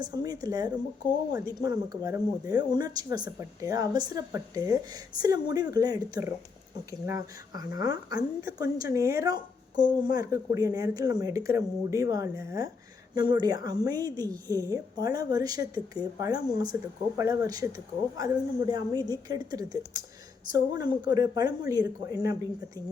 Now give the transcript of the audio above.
சமயத்தில் ரொம்ப கோவம் அதிகமாக நமக்கு வரும்போது உணர்ச்சி வசப்பட்டு அவசரப்பட்டு சில முடிவுகளை எடுத்துடுறோம். ஓகேங்களா? ஆனால் அந்த கொஞ்ச நேரம் கோவமாக இருக்கக்கூடிய நேரத்தில் நம்ம எடுக்கிற முடிவால் நம்மளுடைய அமைதியே பல வருஷத்துக்கு, பல மாதத்துக்கோ பல வருஷத்துக்கோ அது வந்து நம்மளுடைய அமைதியை கெடுத்துடுது. ஸோ நமக்கு ஒரு பழமொழி இருக்கும், என்ன அப்படின்னு பார்த்தீங்கன்னா,